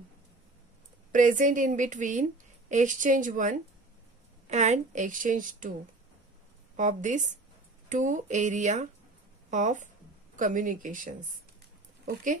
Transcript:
Present in between exchange 1 and exchange 2 of this two area of communications. Okay.